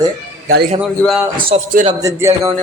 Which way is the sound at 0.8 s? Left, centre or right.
Centre.